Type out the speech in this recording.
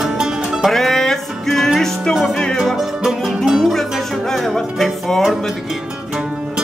Parece que estou a vê-la na moldura da janela, em forma de guilhotina.